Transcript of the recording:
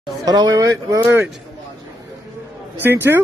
Hold on, wait, wait, wait, wait, wait. Scene two?